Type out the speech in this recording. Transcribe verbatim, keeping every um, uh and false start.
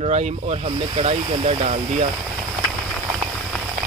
रहीम। और हमने कढ़ाई के अंदर डाल दिया।